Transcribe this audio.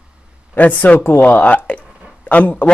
That's so cool. I'm